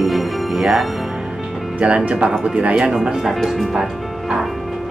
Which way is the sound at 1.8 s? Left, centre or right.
Right.